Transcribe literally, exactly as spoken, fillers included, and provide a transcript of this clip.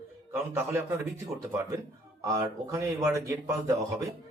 কারণ তাহলে আপনারা বিক্রি করতে পারবেন। আর ওখানে এবার গেট পাস দেওয়া হবে।